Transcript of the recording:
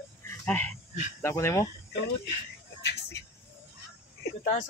Ay, dapat na mo? Kamot. Kutaas.